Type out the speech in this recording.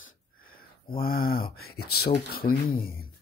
Wow, it's so clean.